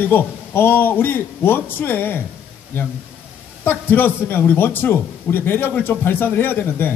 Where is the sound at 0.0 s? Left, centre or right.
Left.